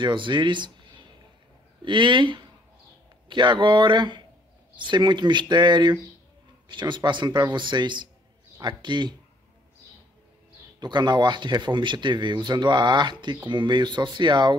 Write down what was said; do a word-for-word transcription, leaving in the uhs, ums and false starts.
E Osíris. E que agora, sem muito mistério, estamos passando para vocês aqui do canal Arte Reformista T V, usando a arte como meio social.